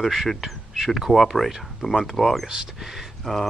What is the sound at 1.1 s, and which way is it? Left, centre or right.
Speech, centre.